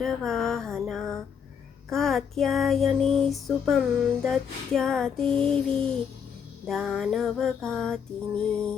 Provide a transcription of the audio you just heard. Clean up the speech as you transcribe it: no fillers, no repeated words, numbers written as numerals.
વાહના Katyayani Shubham દત્યા Devi દાનવઘાતિની.